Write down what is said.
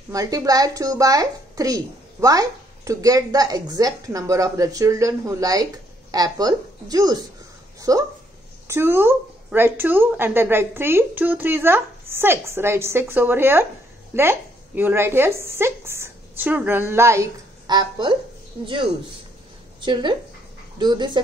Multiply 2 by 3. Why? To get the exact number of the children who like apple juice. So 2, write 2 and then write 3. 2 3s are 6. Write 6 over here. Then you will write here 6 children like apple juice. Children, do this.